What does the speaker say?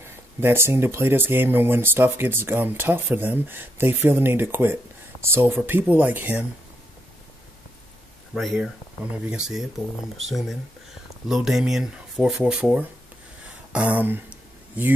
That seem to play this game, and when stuff gets tough for them, they feel the need to quit. So for people like him, right here, I don't know if you can see it, but we're going to zoom in. Lil Damien 444. You